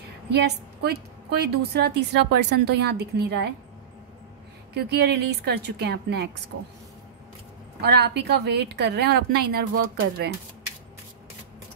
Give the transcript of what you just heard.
Yes, कोई दूसरा तीसरा पर्सन तो यहाँ दिख नहीं रहा है, क्योंकि ये रिलीज कर चुके हैं अपने एक्स को और आप ही का वेट कर रहे हैं और अपना इनर वर्क कर रहे हैं।